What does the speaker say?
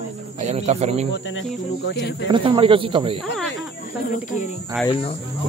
Allá no está Fermín. ¿Dónde está el mariconcito, me? A él no.